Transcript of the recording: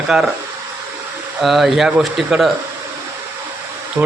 सरकार ह्या गोष्टीकडं.